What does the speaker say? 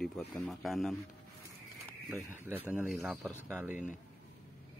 Dibuatkan makanan. Kelihatannya lagi lapar sekali ini.